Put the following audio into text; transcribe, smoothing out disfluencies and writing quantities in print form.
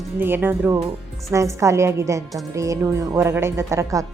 ಏನಾದರೂ ಸ್ನ್ಯಾಕ್ಸ್ ಖಾಲಿಯಾಗಿದೆ ಅಂತಂದರೆ, ಏನು ಹೊರಗಡೆಯಿಂದ ತರೋಕ್ಕಾಗ್ತಾ.